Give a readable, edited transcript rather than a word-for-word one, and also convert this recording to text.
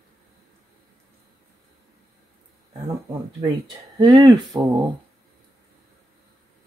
I don't want it to be too full.